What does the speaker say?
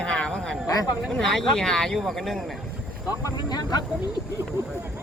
หาว่างั้นมันหายี่หาอยู่บักนึงน่ะ สองมันยังครับก็มี